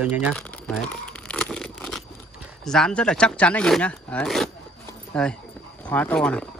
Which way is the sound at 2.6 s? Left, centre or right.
Centre.